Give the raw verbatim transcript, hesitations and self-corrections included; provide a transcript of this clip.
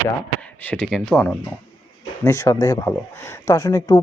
চা সেটি কিন্তু অনন্য, নিঃসন্দেহে ভালো। তো আসুন একটু।